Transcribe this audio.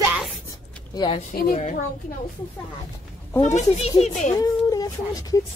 Yes, and it broke, and I was so sad. Oh, this is cute too. They got so much cute.